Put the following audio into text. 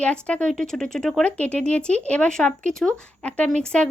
পেঁয়াজটাকে একটু ছোটো ছোটো করে কেটে দিয়েছি। এবার সব কিছু একটা মিক্সার।